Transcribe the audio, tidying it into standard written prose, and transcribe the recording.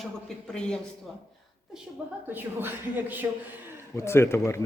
Нашого підприємства. Та ще багато чого, якщо Оце товарний.